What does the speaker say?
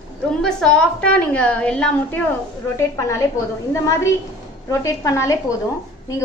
ரொம்ப சாஃப்டாக நீங்கள் எல்லா முட்டையும் ரொட்டேட் பண்ணாலே போதும். இந்த மாதிரி ரொட்டேட் பண்ணாலே போதும். நீங்கள்.